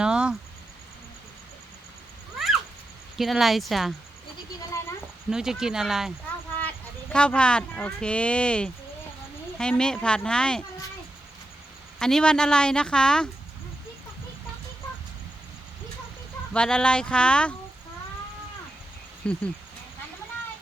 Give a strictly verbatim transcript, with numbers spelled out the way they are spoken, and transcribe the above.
เนาะ กินอะไรจ้ะ หนูจะกินอะไรนะ หนูจะกินอะไร ข้าวผัด ข้าวผัด โอเค ให้เมะผัดให้ อันนี้วันอะไรนะคะ วันอะไรคะ หันมาได้